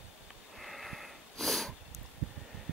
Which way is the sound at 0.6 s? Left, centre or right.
Centre.